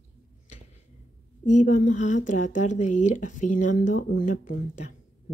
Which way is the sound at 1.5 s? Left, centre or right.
Left.